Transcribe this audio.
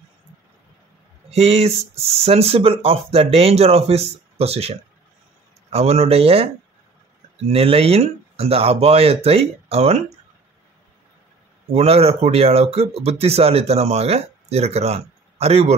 He is sensible of the danger of his position. அவனுடைய நிலையின் அந்த அபாயத்தை அவன் உணரக்கூடிய அளவுக்கு புத்திசாலித்தனமாக இருக்கிறான். அறிவுபூர்வ.